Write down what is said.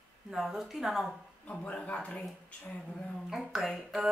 No, la tortina no. Ma buona raga, 3, cioè proprio. Ok.